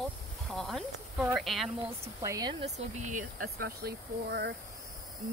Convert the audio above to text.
Pond for animals to play in. This will be especially for